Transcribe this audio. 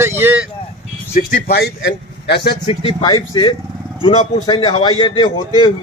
ये 65 SH 65 से चुनापुर सैन्य हवाई अड्डे होते हुए।